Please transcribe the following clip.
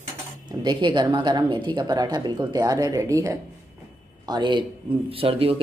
अब देखिए गर्मा गर्म मेथी का पराठा बिल्कुल तैयार है, रेडी है। और ये सर्दियों के।